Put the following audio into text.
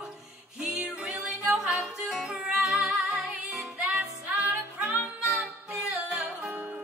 He really know how to cry. That's how to cry my pillow.